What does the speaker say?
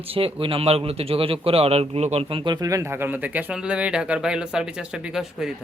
ওই নাম্বারগুলোতে যোগাযোগ করে অর্ডারগুলো কনফার্ম করে ফেলবেন। ঢাকার মধ্যে cash on delivery, ঢাকার বাইরে সার্ভিস চার্জটা বিকাশ করে দিতে।